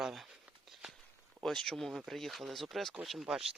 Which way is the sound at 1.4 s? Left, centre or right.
Centre.